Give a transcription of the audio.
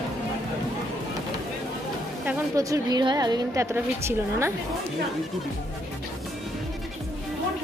এখন প্রচুর ভিড় হয়, আগে কিন্তু এতটা ভিড় ছিল না। না।